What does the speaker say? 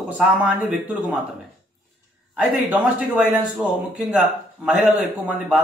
ఒక సామాన్య వ్యక్తులకు మాత్రమే. అయితే ఈ డొమెస్టిక్ వైలెన్స్లో ముఖ్యంగా మహిళలు ఎక్కువ మంది.